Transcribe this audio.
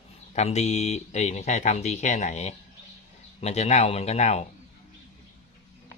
ทำดี เอ้ยไม่ใช่ทำดีแค่ไหน มันจะเน่ามันก็เน่า